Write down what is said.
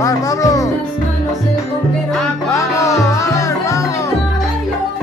¡Pablo! Las manos el conguero. ¡Vamos, vamos!